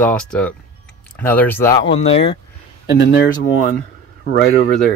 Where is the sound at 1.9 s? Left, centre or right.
Left.